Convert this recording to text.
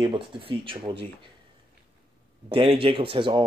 Able to defeat Triple G. Danny Jacobs has all.